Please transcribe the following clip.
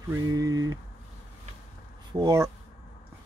3, 4.